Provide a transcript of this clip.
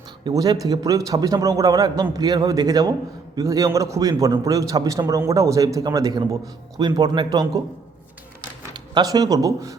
এই ওজাইভ থেকে প্রয়োগ 26 নম্বর অঙ্কটা আমরা একদম ক্লিয়ারভাবে দেখে যাবো, because এই অঙ্কটা খুবই ইম্পর্টেন্ট। প্রয়োগ 26 নম্বর অঙ্কটা ওজাইভ থেকে আমরা দেখে নেবো, খুব ইম্পর্টেন্ট একটা অঙ্ক। তার সঙ্গে করবো।